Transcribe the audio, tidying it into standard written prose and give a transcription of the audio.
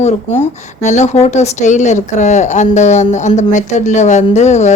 இருக்கும். நல்லா ஹோட்டல் ஸ்டைலில் இருக்கிற அந்த அந்த அந்த மெத்தடில் வந்து.